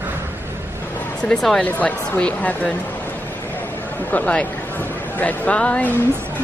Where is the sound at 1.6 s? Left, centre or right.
Centre.